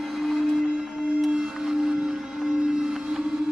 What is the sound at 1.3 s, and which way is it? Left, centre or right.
Music, centre.